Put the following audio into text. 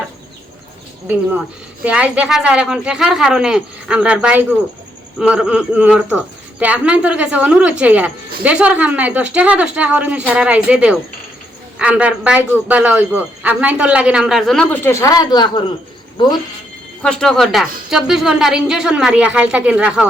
বিনিময়। তে আইজ দেখা যায় এখন টেকার কারণে আমরার ভাইগু মরতো। তে আপনাইনতর গেছে অনুরোধ চাইয়ার, বেশর কাম নাই, 10 টেকা 10 টেকা করি সারা রাইজে দেও, আমরার ভাইগু বালা অইবো। আপনাইনতর লাগিন আমরার জনগোষ্ঠী সারা দোয়া করমু। বহুত কষ্ট কররা, 24 ঘন্টার ইঞ্জেকশন মারিয়া খাইল থাকিন রাখা।